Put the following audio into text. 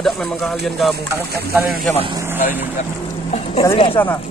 Ada memang keahlian kamu. Kalian bisa, Mas. Kalian bisa. Kalian di sana.